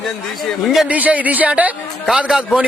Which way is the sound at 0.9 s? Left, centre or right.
Centre.